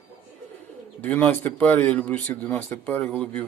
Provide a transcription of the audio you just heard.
12 пер, я люблю всі 12 пери голубів.